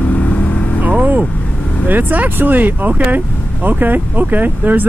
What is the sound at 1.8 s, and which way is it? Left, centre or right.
Speech, right.